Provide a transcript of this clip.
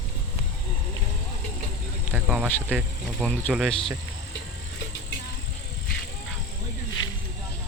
দেখো আমার সাথে আমার বন্ধু চলে এসছে।